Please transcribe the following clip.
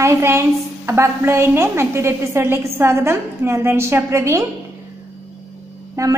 Hi friends, അബാക് ബ്ലോയിന്റെ മറ്റൊരു എപ്പിസോഡിലേക്ക് സ്വാഗതം. ഞാൻ ധനുഷ പ്രവീൺ. നമ്മൾ